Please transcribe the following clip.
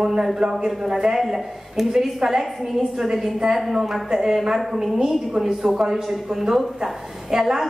Il blogger Donadel, mi riferisco all'ex ministro dell'Interno Marco Minniti con il suo codice di condotta e all'altro